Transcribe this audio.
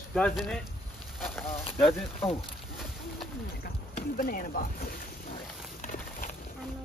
Doesn't it? Uh-oh. Doesn't it? Oh. I got two banana boxes.